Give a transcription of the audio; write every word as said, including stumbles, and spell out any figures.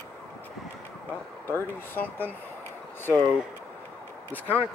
About thirty something. So this concrete.